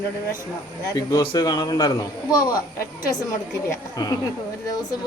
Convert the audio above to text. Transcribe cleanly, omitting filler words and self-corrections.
എന്നോട് വിഷമം. Big boss കാണാറുണ്ടായിരുന്നോ? പോവാ, ഒറ്റ ദിവസം മുടക്കില്ല, ഒരു ദിവസം.